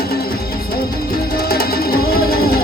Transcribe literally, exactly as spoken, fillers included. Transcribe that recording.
(no speech)